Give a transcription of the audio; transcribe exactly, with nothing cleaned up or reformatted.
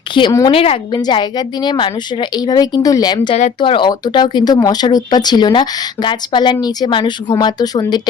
মনে রাখবেন যে আগেকার দিনে মানুষেরা এইভাবে কিন্তু ল্যাম্প জ্বালাতো, আর অতটাও কিন্তু মশার উৎপাত ছিল না। গাছপালার নিচে মানুষ ঘুমাতো সন্ধ্যের।